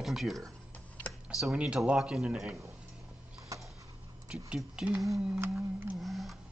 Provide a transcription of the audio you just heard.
Computer. So we need to lock in an angle.